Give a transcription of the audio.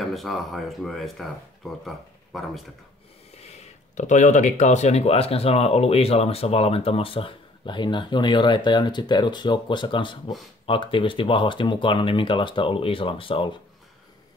Me saadaan, jos me ei sitä varmisteta. Joitakin kausia, niin kuin äsken sanoin, ollut Iisalmessa valmentamassa lähinnä junioreita ja nyt sitten edustusjoukkueessa kanssa aktiivisesti vahvasti mukana, niin minkälaista on ollut Iisalmessa ollut?